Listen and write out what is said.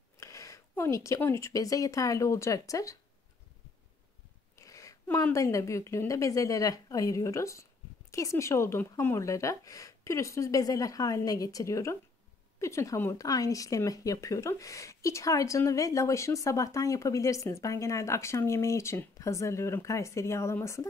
12-13 beze yeterli olacaktır. Mandalina büyüklüğünde bezelere ayırıyoruz. Kesmiş olduğum hamurları pürüzsüz bezeler haline getiriyorum. Bütün hamurda aynı işlemi yapıyorum. İç harcını ve lavaşını sabahtan yapabilirsiniz. Ben genelde akşam yemeği için hazırlıyorum Kayseri yağlamasını.